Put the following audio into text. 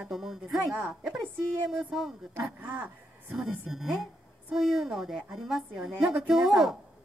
と思うんですが、やっぱり CM ソングとか、そうですよね。そういうのでありますよね。なんか今日。